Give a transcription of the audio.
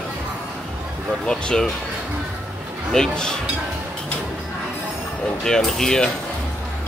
We've got lots of meats, and down here.